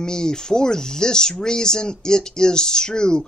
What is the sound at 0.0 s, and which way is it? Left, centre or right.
Speech, centre.